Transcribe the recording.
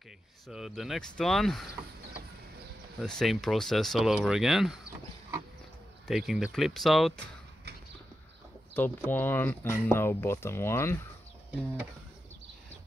Okay, so the next one, the same process all over again. Taking the clips out, top one and now bottom one. Yeah.